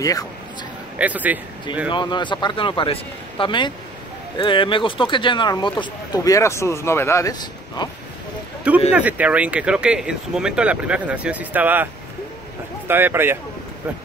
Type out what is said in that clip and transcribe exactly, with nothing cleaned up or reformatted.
Viejo. Eso sí. Sí, no, no, esa parte no me parece. También eh, me gustó que General Motors tuviera sus novedades, ¿no? ¿Tú qué opinas de Terrain? Que creo que en su momento la primera generación sí estaba... Estaba de para allá.